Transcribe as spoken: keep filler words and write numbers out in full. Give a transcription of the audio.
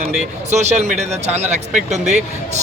ఉంది. సోషల్ మీడియాలో చాలా రెస్పెక్ట్ ఉంది.